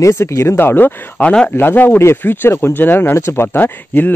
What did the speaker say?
தினேஷுக்கு இருந்தாலும், ஆனா லதாவுடைய ஃபியூச்சரை கொஞ்ச நேரம் நினைச்சு பார்த்தா இல்ல.